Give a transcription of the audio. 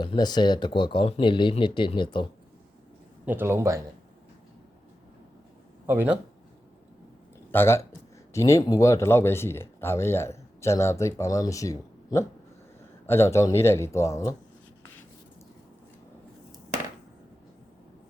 20တကွက်ကောင်း24 21 23နှစ်တလုံးပိုင်တယ်ဟုတ်ပြီနော်ဒါကဒီနေ့မူကတော့ဒီလောက်ပဲရှိတယ်ဒါပဲရတယ်ကျန်တာသိဘာမှမရှိဘူးနော်အဲကြောင့်ကျွန်တော်နေတိုက်လေးသွားအောင်နော်။